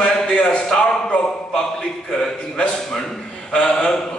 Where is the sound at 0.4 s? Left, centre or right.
Left.